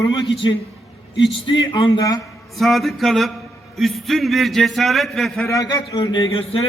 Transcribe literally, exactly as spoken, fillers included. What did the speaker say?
Korumak için içtiği anda sadık kalıp üstün bir cesaret ve feragat örneği göstererek.